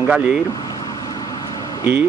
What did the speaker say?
Cangalheiro e